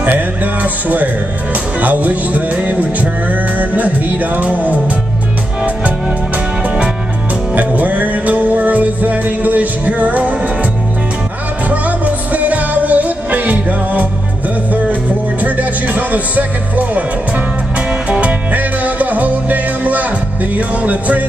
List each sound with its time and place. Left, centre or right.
0.0 s speech: right
7.5 s music: right
12.3 s music: right
15.4 s music: right
18.1 s music: right
20.5 s speech: right